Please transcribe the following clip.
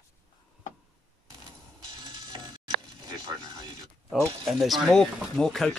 Hey partner, how you doing? Oh, and there's more cocoa.